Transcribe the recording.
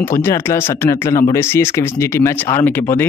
கொஞ்ச நேரத்தில் சற்று நேரத்தில் நம்மளுடைய CSK vs GT match ஆரம்பிக்க போது.